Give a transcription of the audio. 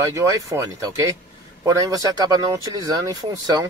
ou iPhone, tá ok? Porém você acaba não utilizando em função.